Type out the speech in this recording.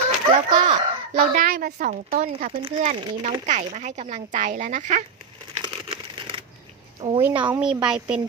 แล้วก็เราได้มา2ต้นค่ะเพื่อนๆนี่น้องไก่มาให้กำลังใจแล้วนะคะ โอ้ยน้องมีใบเป็น